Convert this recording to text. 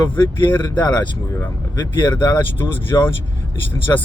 Wypierdalać, mówię wam. Wypierdalać, Tusk wziąć, jeśli ten.